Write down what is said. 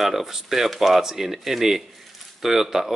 Of spare parts in any Toyota.